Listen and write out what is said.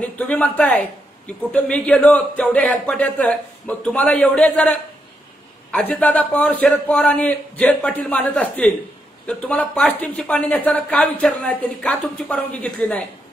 आणि तुम्ही म्हणताय की कुठं मी गेलो तेवढ्या हेलपाट्यात, मग तुम्हाला एवढे जर अजितदादा पवार, शरद पवार आणि जयंत पाटील मानत असतील तर तुम्हाला 5 टीमची पाणी नेताना का विचारलं नाही त्यांनी, का तुमची परवानगी घेतली नाही?